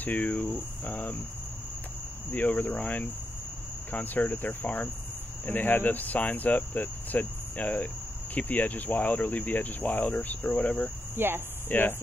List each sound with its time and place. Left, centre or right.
0.0 s cricket: left
2.3 s cricket: left
11.1 s speech: right
11.7 s cricket: left